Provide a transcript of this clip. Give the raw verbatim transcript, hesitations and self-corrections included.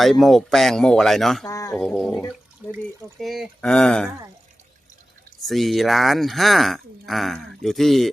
ไว้โม่แป้งโม่อะไรเนาะ ใช่ โอ้โห ตรงนี้ก็ดูดีโอเค เออ ได้ สี่ล้านห้าอ่า อยู่ที่